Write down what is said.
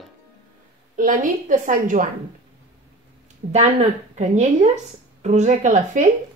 La nit de Sant Joan, d'Anna Canyelles, Roser Calafell.